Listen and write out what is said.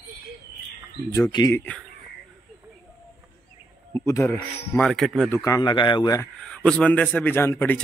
जो कि उधर मार्केट में दुकान लगाया हुआ है, उस बंदे से भी जान पड़ी।